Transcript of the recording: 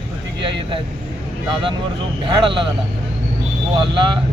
प्रतिक्रिया येत आहेत. दादांवर जो भ्याड हल्ला झाला, तो हल्ला.